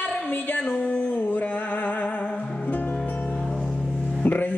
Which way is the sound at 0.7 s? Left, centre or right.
Left.